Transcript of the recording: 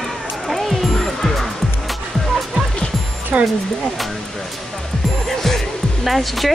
Hey. Turn his back. Nice dress.